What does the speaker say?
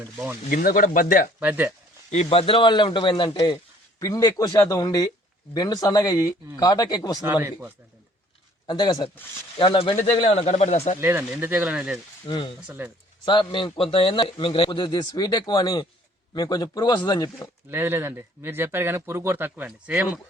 బాగుంది. గింజ కూడా బద్దె. బద్దె. ఈ బద్దెల వల్ల ఏమిటంటే పిండి ఎక్కువ శాతం ఉండి బెండు సన్నగా అయ్యి కాటాకి ఎక్కువ వస్తుంది మనకి. ఎక్కువ వస్తుంది. అంతేగా సార్? ఏమన్నా వెండి తెగులు ఏమన్నా కనపడదా సార్? లేదండి, ఎండు తెగులు అనేది లేదు, అసలు లేదు. సార్ మేము కొంత ఏంటంటే మేము కొద్దిగా స్వీట్ ఎక్కువ అని మేము కొంచెం పురుగు వస్తుందని చెప్పినాం. లేదు లేదండి, మీరు చెప్పారు కానీ పురుగు కూడా తక్కువ అండి. సేమ్.